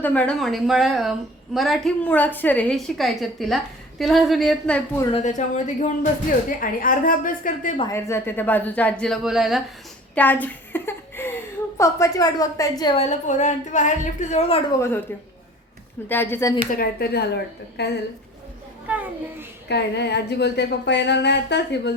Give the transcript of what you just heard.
होतं मॅडम आणि मराठी मुळाक्षरे हे शिकायचे तिला. तिला अजून येत नाही पूर्ण, त्याच्यामुळे ती घेऊन बसली होती आणि अर्धा अभ्यास करते, बाहेर जाते त्या बाजूच्या आजीला बोलायला. त्या आजी पप्पाची वाट बघतायत जेवायला पोरं आणि ती बाहेर लिफ्टजवळ वाट बघत होती. मग त्या आजीचा आणि हिचं काहीतरी झालं वाटतं. काय झालं? काय नाही. आजी बोलते पप्पा येणार नाही आताच, हे बोलते.